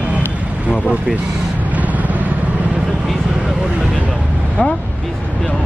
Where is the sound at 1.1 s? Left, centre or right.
Right.